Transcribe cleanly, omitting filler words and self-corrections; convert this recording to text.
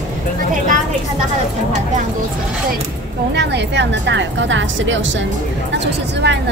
那大家可以看到它的存盘非常多层，所以容量呢也非常的大，有高达16升。那除此之外呢，